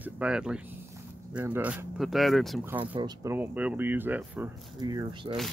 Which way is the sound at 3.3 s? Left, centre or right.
Centre.